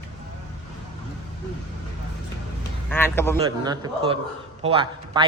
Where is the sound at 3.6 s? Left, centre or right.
Centre.